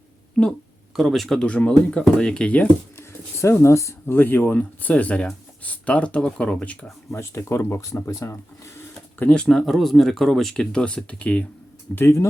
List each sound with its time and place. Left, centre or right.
0.4 s speech: centre
3.0 s a sound: left
4.1 s speech: left
7.1 s speech: left
9.1 s speech: centre
11.9 s speech: left